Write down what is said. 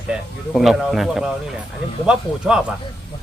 แต่ยูทูบ พวกเรา เบอร์เราพวก นะครับ เรานี่แหละอันนี้ผมว่าปู่ชอบอ่ะ